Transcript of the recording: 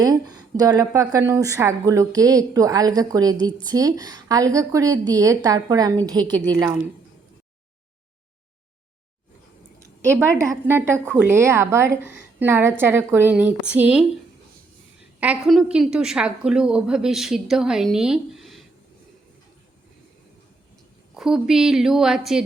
দলা পাকানো শাকগুলোকে একটু আলগা করে দিচ্ছি। আলগা করে দিয়ে তারপর আমি ঢেকে দিলাম। এবার ঢাকনাটা খুলে আবার নাড়াচাড়া করে নিচ্ছি। এখনও কিন্তু শাকগুলো ওভাবে সিদ্ধ হয়নি, খুবই লো আঁচে।